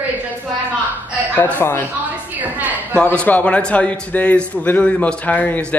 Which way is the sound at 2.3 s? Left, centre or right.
Right.